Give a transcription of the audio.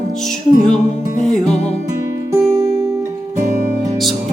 중요해요.